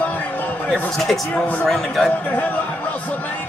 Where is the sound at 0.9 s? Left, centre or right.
Centre.